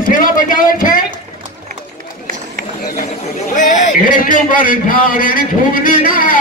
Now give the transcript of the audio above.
સેવા બજાવે છે. એક વરસારણ ઝૂલના.